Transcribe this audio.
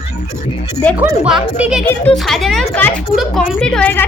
দেখুন বাঘটিকে কিন্তু সাজানোর কাজ পুরো কমপ্লিট হয়ে গেছে।